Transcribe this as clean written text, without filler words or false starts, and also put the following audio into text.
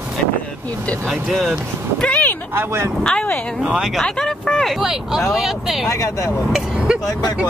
I did. You did. I did. Green! I win. I win. No, I got it. I got it first. Wait, all the way up there. I got that one. Flag back one.